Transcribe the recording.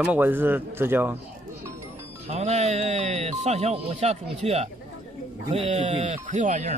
什么纹饰这叫？唐代上小五下朱雀，葵花镜。